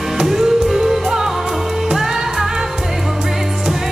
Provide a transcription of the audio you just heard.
You are my favorite.